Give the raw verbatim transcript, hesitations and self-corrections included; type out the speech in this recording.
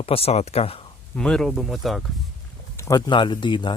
Посадка. Ми робимо так. Одна людина.